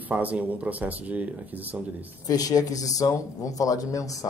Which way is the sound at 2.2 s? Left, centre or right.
Left.